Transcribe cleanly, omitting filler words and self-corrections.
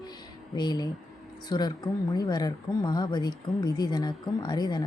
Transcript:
வேலே. சுரர்க்கும் முனிவரர்க்கும் மகபதிக்கும் விதிதனக்கும் அரிதனக்கும்.